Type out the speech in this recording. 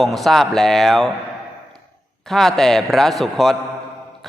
งทราบแล้ว ข้าแต่พระสุคต